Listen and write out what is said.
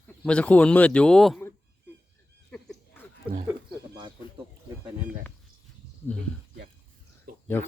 เมื่อสักครู่มันมืดอยู่ สบายฝนตกไม่ไปไหนแหละ เดี๋ยว